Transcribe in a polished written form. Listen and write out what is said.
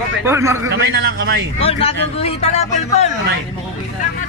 Paul, Kamay na lang, kamay. Paul, maguguhita na, Paul, Paul. Kamay.